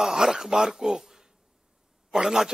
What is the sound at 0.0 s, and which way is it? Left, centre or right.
A man's voice, centre.